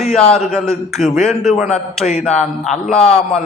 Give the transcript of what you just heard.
அடியார்களுக்கு வேண்டுவனற்றை நான் அல்லாமல்.